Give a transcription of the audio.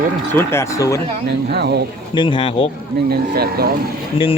080 156 156 1182 1